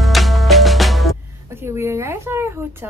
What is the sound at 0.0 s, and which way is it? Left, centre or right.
Music, centre.